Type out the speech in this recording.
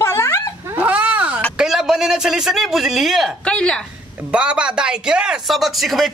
Plan? हां। कैला बनेने छली से नहीं बुझलिए? कैला? बाबा दाई के सबक सिखबै।